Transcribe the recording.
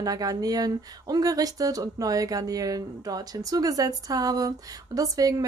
Garnelen umgerichtet und neue Garnelen dort hinzugesetzt habe. Und deswegen